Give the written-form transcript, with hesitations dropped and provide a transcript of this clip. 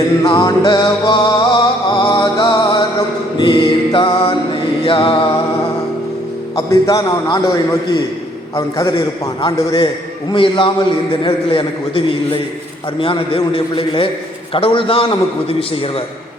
என் ஆண்டவா ஆதாரம் நீர்தானையா. அப்படித்தான் அவன் ஆண்டவரை நோக்கி அவன் கதறி இருப்பான். ஆண்டவரே, உண்மை இல்லாமல் இந்த நேரத்தில் எனக்கு உதவி இல்லை. அருமையான தேவனுடைய பிள்ளைகளே, கடவுள் தான் நமக்கு உதவி செய்கிறவர்.